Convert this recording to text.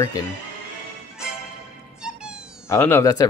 Working. I don't know if that's ever.